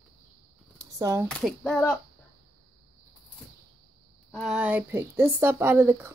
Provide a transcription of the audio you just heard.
So pick that up. I picked this up out of the